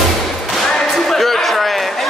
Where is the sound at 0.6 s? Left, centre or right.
Centre.